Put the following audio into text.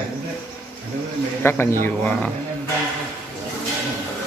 Rất là nhiều.